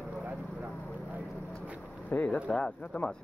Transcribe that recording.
Sì, da sta, no, ma.